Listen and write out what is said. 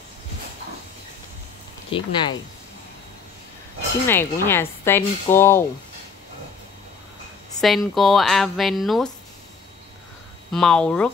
Chiếc này của nhà Senko, Senko Avenus, màu rất.